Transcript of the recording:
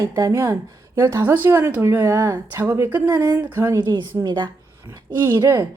있다면 15시간을 돌려야 작업이 끝나는 그런 일이 있습니다. 이 일을